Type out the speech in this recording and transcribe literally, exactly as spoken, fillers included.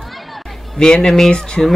Vietnamese turmeric.